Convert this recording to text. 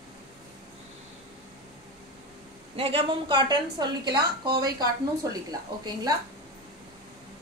Negamam cotton சொல்லிக்கலாம், கோவை காட்டனும் சொல்லிக்கலாம். ஓகேங்களா?